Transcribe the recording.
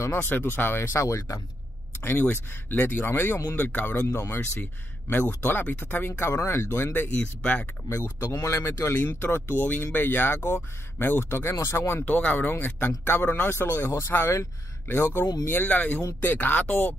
No sé, tú sabes, esa vuelta. Anyways, le tiró a medio mundo el cabrón No Mercy. Me gustó, la pista está bien cabrona, el duende is back. Me gustó cómo le metió el intro, estuvo bien bellaco. Me gustó que no se aguantó, cabrón. Están cabronado y se lo dejó saber. Le dijo que era un mierda, le dijo un tecato.